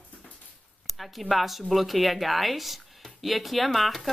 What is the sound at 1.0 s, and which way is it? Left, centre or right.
Speech, centre.